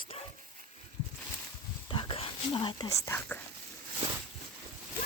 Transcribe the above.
Так, давайте ось так.